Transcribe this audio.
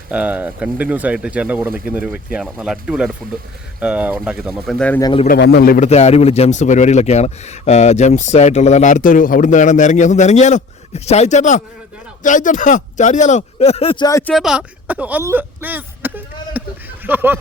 Continuous ആയിട്ട് ചേട്ടന്റെ കൂടെ നിൽക്കുന്ന ഒരു വ്യക്തിയാണ്. നല്ല അടിപൊളിയായിട്ട് ഫുഡ് ഉണ്ടാക്കി തന്നു. അപ്പോൾ എന്തായാലും ഞങ്ങൾ ഇവിടെ വന്നുള്ളൂ. ഇവിടുത്തെ അടിപൊളി ജംസ് പരിപാടികളൊക്കെയാണ്. ജംസ് ആയിട്ടുള്ളതാണ്. അടുത്തൊരു അവിടുന്ന് വേണം ഇറങ്ങി, ഒന്ന് ഇറങ്ങിയാലോ? ഷായി ചേട്ടാ, ഷായി ചേട്ടാ, ചാടിയാലോ? ഷായി ചേട്ടാ, ഒന്ന് പ്ലീസ്.